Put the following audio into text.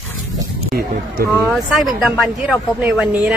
อ๋อซากดึกดำบรรพ์ที่เราพบในวันนี้